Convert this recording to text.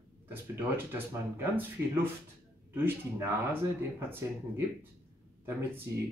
Das bedeutet, dass man ganz viel Luft durch die Nase den Patienten gibt, damit sie